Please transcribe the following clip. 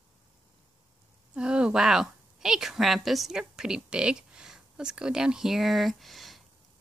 Oh, wow. Hey, Krampus, you're pretty big. Let's go down here.